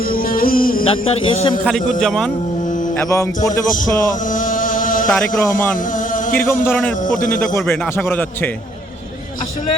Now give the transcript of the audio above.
Doctor SM Khaliquzzaman এবং প্রতিপক্ষ তারেক রহমান কীরকম ধরনের প্রতিনিধিত্ব করবেন আশা করা যাচ্ছে? আসলে।